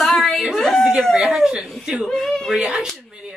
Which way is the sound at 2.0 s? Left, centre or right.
Centre.